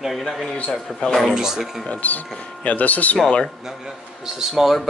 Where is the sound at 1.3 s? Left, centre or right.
Centre.